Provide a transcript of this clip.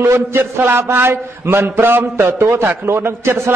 ខ្លួនជិតស្លាប់ហើយ មិនព្រមទទួលថាខ្លួននឹងជិតស្លាប់។